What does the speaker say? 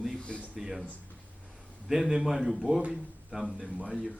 В християнстві. Де нема любові, там немає.